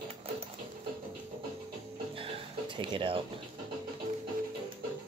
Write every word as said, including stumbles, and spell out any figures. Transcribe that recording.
Take it out.